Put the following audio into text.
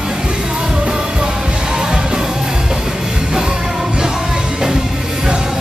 We all don't.